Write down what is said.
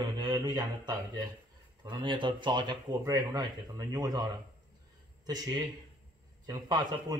Lub yas no tawm ces thaum no nws yuav tau tso cov kua bread hauv na ces thaum no nyuaj zog lawm. Tab sis ceev faj txhob pub.